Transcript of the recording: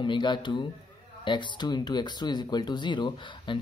Omega 2 x2 into x2 is equal to 0, and